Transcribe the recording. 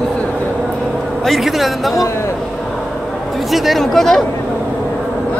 아, 이렇게 들어야 된다고? 네. 밑에 내리면 꺼져요?